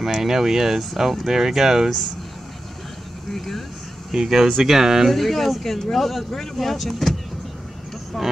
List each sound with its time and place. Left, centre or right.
0.0 s speech: centre
3.3 s speech: centre
4.1 s speech: centre
5.1 s speech: centre
8.1 s speech: centre